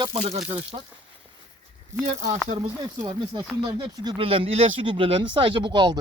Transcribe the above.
Yapmadık arkadaşlar. Diğer ağaçlarımızın hepsi var. Mesela şunların hepsi gübrelendi. İlerisi gübrelendi. Sadece bu kaldı.